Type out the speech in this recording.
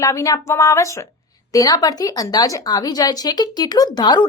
લાવીને આપવામાં આવે છે. તેના પરથી અંદાજ આવી જાય છે કે કેટલું દારૂ.